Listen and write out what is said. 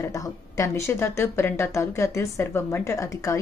करत आहोत. त्या निषेधार्थ परंडा तालुक्यातील सर्व मंडळ अधिकारी.